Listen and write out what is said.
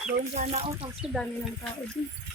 Doon sana ako kasi dami ng tao dun.